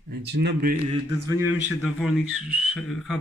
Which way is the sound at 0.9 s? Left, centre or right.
Centre.